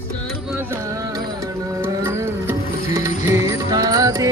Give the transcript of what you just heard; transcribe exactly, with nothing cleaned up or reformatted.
सर्वजाण जे घेता.